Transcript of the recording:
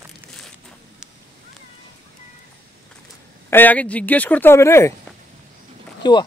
এই আগে জিজ্ঞেস করতে হবে রে। কি?